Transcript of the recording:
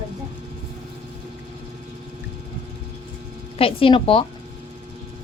Kahit sino po?